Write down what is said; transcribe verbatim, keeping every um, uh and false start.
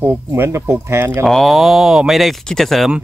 ปลูกเหมือนกับปลูกแทนกัน อ๋อไม่ได้คิดจะเสริม